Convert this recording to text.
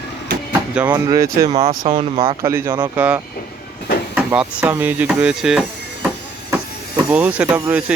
যেমন রয়েছে মা সাউন্ড, মা কালী জনকা, বাদশা মিউজিক রয়েছে, তো বহু সেট রয়েছে।